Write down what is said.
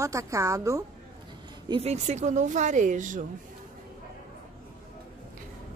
Atacado e 25 no varejo.